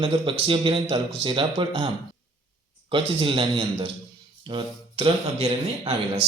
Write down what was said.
નગર પક્ષી અભયારણ્ય, તાલુકો છે રાપર. આમ કચ્છ જિલ્લાની અંદર ત્રણ અભયારણ્ય આવેલા છે.